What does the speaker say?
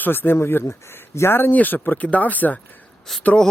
Щось неймовірне. Я раніше прокидався строго.